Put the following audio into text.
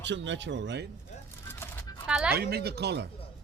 Natural, right? Color? How you make the color?